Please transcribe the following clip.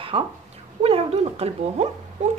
ونعاودو نقلبوهم.